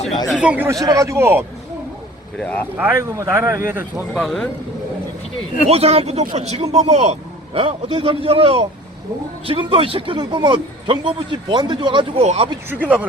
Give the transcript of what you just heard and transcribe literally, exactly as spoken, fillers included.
수송기로 실어가지고 그래. 아, 아이고 뭐 나라를 위해서 좋은 바. 보상 한 푼도 없고 지금 보면 예? 어떻게 사는지 알아요? 지금도 이 새끼들 보면 정보부지 보안대지 와가지고 아버지 죽이려고 그래.